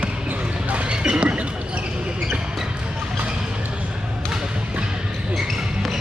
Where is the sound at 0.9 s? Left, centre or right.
Right.